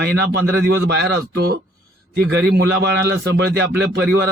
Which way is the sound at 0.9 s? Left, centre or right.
Right.